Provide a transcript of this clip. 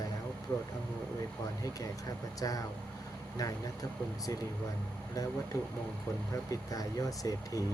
แล้ว โปรดอำนวยอวยพรให้แก่ข้าพเจ้า นายณัฐพล สิริวัล และวัตถุมงคลพระปิดตายอดเศรษฐี